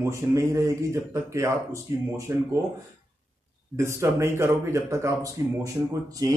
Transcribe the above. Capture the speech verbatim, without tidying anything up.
Motion में ही रहेगी जब तक कि आप उसकी मोशन को डिस्टर्ब नहीं करोगे, जब तक आप उसकी मोशन को चेंज।